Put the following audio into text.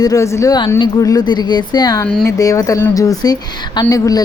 రోజులు అన్ని గుళ్ళు తిరిగేసి, అన్ని దేవతలను చూసి, అన్ని గుళ్ళ.